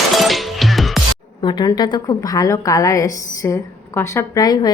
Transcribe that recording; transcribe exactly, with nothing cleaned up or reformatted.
মটনটা তো খুব ভালো কালার এসছে, কষা প্রায় হয়ে।